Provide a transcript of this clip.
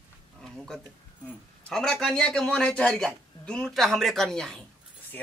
अहूँ कते हमरा कनिया के मन है चढ़ गेल, दुनू टा हमरे कनिया है। से।